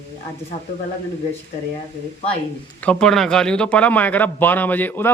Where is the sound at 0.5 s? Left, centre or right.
Left.